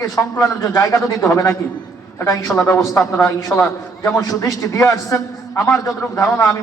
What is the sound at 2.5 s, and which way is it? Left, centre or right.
Speech, centre.